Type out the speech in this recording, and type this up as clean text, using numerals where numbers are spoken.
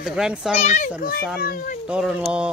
The grandsons and the son, daughter-in-law.